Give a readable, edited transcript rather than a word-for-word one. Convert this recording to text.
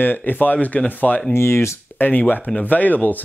If I was going to fight and use any weapon available to